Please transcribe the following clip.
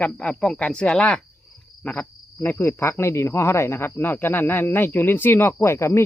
ป้องกันเชื้อรา นะครับ ในพืชผักในดินของเฮาได้นะครับ นอกจากนั้นในจุลินทรีย์หน่อกล้วยก็มี